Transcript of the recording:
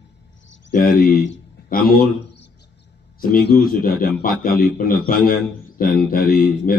Dari Kamur seminggu sudah ada 4 kali penerbangan, dan dari